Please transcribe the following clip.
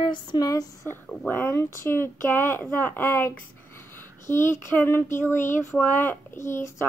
Smith went to get the eggs. He couldn't believe what he saw.